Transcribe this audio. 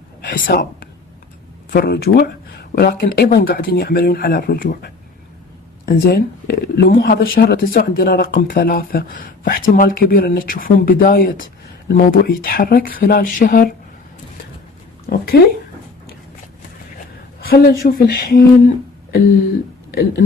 حساب في الرجوع، ولكن أيضا قاعدين يعملون على الرجوع. إنزين، لو مو هذا الشهر لا تنسوا عندنا رقم 3، فاحتمال كبير أن تشوفون بداية الموضوع يتحرك خلال شهر. Okay، خلينا نشوف الحين.